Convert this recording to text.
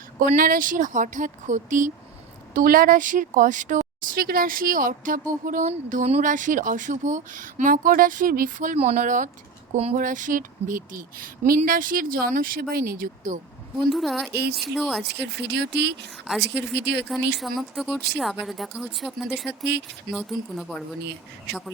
কন্যা রাশির হঠাৎ ক্ষতি, তুলা রাশির কষ্ট, বৃশ্চিক রাশি অর্থাপহরণ, ধনু রাশির অশুভ, মকর রাশির বিফল মনোরথ, কুম্ভ রাশির ভীতি, মীন রাশির জনসেবায় নিযুক্ত। বন্ধুরা, এই ছিল আজকের ভিডিওটি। আজকের ভিডিও এখানেই সমাপ্ত করছি। আবারও দেখা হচ্ছে আপনাদের সাথে নতুন কোনো পর্ব নিয়ে। সকলে।